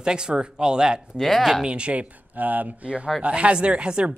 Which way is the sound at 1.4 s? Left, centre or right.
Centre.